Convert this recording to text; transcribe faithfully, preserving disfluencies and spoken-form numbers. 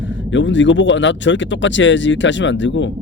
여러분들 이거 보고 아, 나도 저렇게 똑같이 해야지 이렇게 하시면 안 되고.